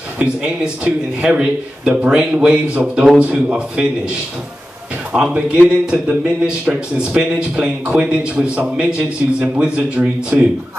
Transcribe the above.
Whose aim is to inherit the brain waves of those who are finished. I'm beginning to diminish strengths in spinach, playing Quidditch with some midgets using wizardry too.